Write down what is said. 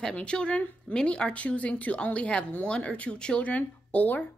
Having children, many are choosing to only have one or two children, or